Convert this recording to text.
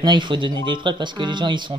Maintenant, il faut donner des preuves parce que les gens ils sont.